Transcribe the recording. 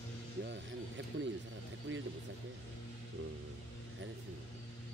한 100분의 1 살아. 100분의 1도 못 살 거예요. 하여튼.